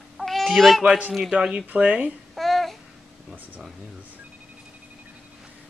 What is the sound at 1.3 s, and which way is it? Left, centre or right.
Speech, centre.